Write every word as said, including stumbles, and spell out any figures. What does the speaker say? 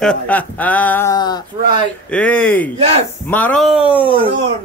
That's right. Hey. Yes. Maron. Maron.